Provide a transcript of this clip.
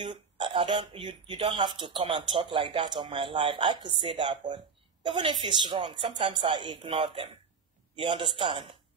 You don't have to come and talk like that on my life. I could say that, but even if it's wrong, sometimes I ignore them. You understand?